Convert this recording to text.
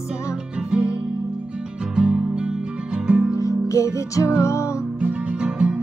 Gave it your all.